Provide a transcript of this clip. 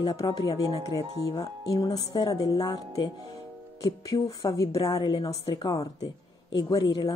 La propria vena creativa in una sfera dell'arte che più fa vibrare le nostre corde e guarire la